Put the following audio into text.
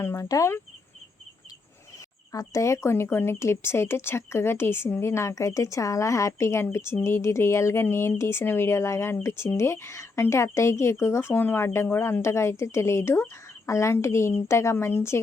అనమాట. అత్తయ్య కొన్ని కొన్ని క్లిప్స్ అయితే చక్కగా తీసింది. నాకైతే చాలా హ్యాపీగా అనిపించింది. ఇది రియల్గా నేను తీసిన వీడియో లాగా అనిపించింది. అంటే అత్తయ్యకి ఎక్కువగా ఫోన్ వాడడం కూడా అంతగా అయితే తెలియదు. అలాంటిది ఇంతగా మంచిగా.